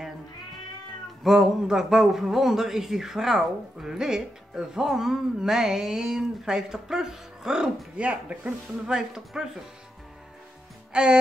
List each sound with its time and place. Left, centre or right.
1.2 s a man's voice: centre
10.9 s music: centre